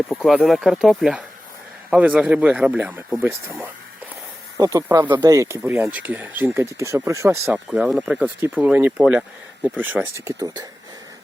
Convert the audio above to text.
Покладена картопля, але загребли граблями по-бистрому. Ну тут, правда, деякі бур'янчики. Жінка тільки що пройшлась сапкою, але, наприклад, в тій половині поля не пройшлась, тільки тут.